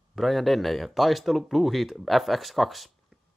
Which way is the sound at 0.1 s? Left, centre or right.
Centre.